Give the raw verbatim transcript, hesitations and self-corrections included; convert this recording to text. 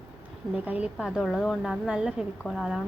എന്റെ കയ്യിലിപ്പോൾ അതുള്ളത് കൊണ്ടാണ്, നല്ല ഫെവിക്കോളാണ്, അതാണ്.